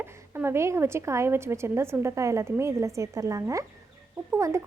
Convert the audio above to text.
நம்ம வேக வச்சு காய வச்சு வச்சுருந்த சுண்டைக்காய் எல்லாத்தையுமே இதில் சேர்த்துடலாங்க. உப்பு வந்து